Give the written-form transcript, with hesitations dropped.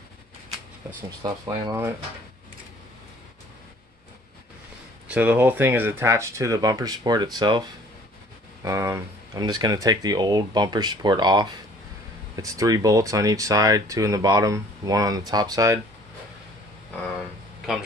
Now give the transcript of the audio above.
Got some stuff laying on it. So the whole thing is attached to the bumper support itself. I'm just going to take the old bumper support off. It's 3 bolts on each side, 2 in the bottom, 1 on the top side. Comes